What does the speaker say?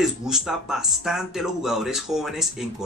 Les gusta bastante los jugadores jóvenes en Colombia.